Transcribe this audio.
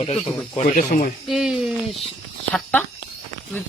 কয়টার সময়? এই 7টা।